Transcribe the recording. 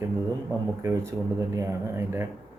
ക്കുന്നതും മമ്മൂക്കയെ വെച്ചുകൊണ്ട് തന്നെയാണ്. അതിന്റെ.